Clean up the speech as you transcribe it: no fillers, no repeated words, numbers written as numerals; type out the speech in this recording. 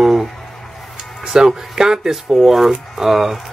So got this for